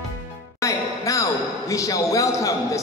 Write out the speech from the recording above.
Right, now we shall welcome the